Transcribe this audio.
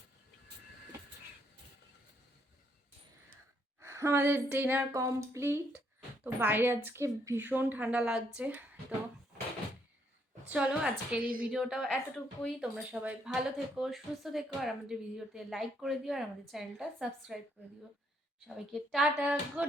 আমাদের dinner complete. তো বাইরে আজকে ভীষণ ঠান্ডা লাগছে। তো চলো আজকের এই ভিডিওটাও এতটুকুই। তোমরা সবাই ভালো থেকো, সুস্থ থেকো, আর আমাদের ভিডিওতে লাইক করে দিও, আর আমাদের চ্যানেলটা সাবস্ক্রাইব করে দিও। সবাইকে টাটা, গুড।